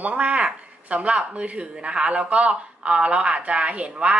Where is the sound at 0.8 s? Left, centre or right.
Right.